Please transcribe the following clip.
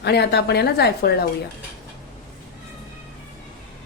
आणि आता आपण याला जायफळ लावूया.